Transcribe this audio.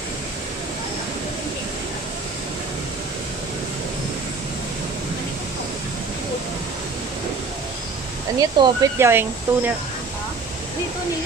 อันนี้ตัวปิดเดียวเองตู้เนี้ย นี่ตัวนี้